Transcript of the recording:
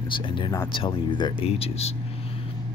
And they're not telling you their ages.